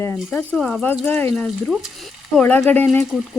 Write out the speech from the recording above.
ಅಂತ. ಸೊ ಆವಾಗ ಏನಾದರೂ ಒಳಗಡೆನೆ ಕೂತ್ಕೊಂಡು.